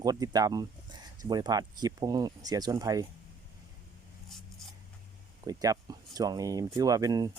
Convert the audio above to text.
กดติดตามสิบ่พลาดคลิปของเสี่ยสวนไผ่ ก๋วยจั๊บช่วงนี้ถือว่าเป็น